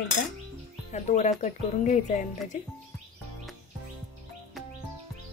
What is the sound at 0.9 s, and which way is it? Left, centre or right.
Speech, left.